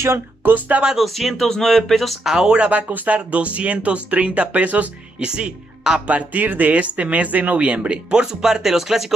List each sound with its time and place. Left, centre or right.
0.4 s speech: right
0.9 s speech: centre
2.3 s speech: centre
5.2 s speech: centre
5.9 s speech: right; by 9.1 s centre